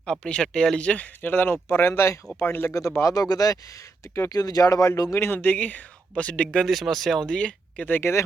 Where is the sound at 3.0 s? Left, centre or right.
Left.